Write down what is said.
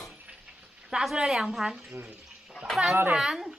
拿出来两盘，三盘。